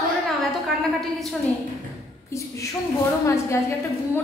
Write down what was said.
করে নাও, এত কান্নাকাটির কিছু নেই। ভীষণ গরম আজকে, আজকে একটা গুমোট।